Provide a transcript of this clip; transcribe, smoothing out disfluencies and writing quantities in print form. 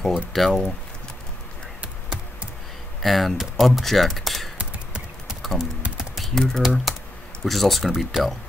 Call it del, and object computer, which is also going to be del.